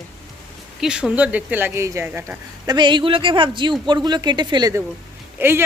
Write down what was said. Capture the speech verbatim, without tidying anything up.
কি সুন্দর দেখতে লাগে এই জায়গাটা। তবে এইগুলোকে ভাবছি উপরগুলো কেটে ফেলে দেবো। এই।